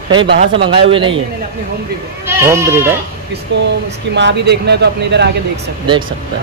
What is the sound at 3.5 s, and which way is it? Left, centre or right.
Speech, right.